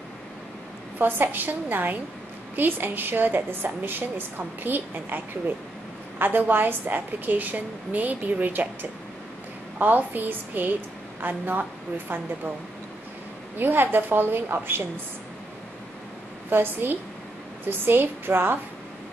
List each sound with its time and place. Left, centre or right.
0.9 s a woman's voice: right
9.8 s a woman's voice: right
13.6 s a woman's voice: right
16.4 s a woman's voice: right